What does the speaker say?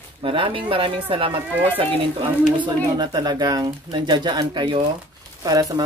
Maraming maraming salamat po sa gininto ang puso nyo na talagang nandiyadyaan kayo para sa mga